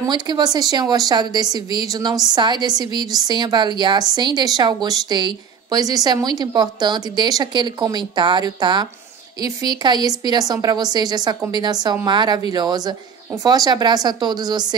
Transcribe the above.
Muito que vocês tenham gostado desse vídeo. Não sai desse vídeo sem avaliar, sem deixar o gostei, pois isso é muito importante. Deixa aquele comentário, tá? E fica aí a inspiração para vocês dessa combinação maravilhosa. Um forte abraço a todos vocês.